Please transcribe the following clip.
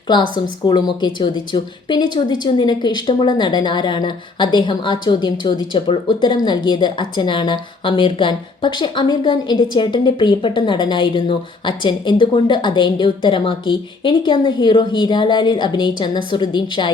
ക്ലാസ്സും സ്കൂളുമൊക്കെ ചോദിച്ചു. പിന്നെ ചോദിച്ചു, നിനക്ക് ഇഷ്ടമുള്ള നടൻ ആരാണ്? അദ്ദേഹം ആ ചോദ്യം ചോദിച്ചപ്പോൾ ഉത്തരം നൽകിയത് അച്ഛനാണ്, അമീർ ഖാൻ. പക്ഷെ അമീർ ഖാൻ എന്റെ ചേട്ടന്റെ പ്രിയപ്പെട്ട നടനായിരുന്നു. അച്ഛൻ എന്തുകൊണ്ട് അത് എന്റെ ഉത്തരമാക്കി? എനിക്കന്ന് ഹീറോ ഹീരാലാലിൽ അഭിനയിച്ച നസറുദ്ദീൻ ഷാ.